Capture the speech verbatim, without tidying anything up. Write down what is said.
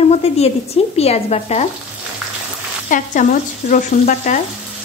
এর মধ্যে দিয়ে দিচ্ছি পেঁয়াজ বাটা, এক চামচ রসুন বাটা।